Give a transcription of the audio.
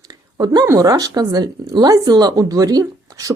Одна мурашка лазила у дворі,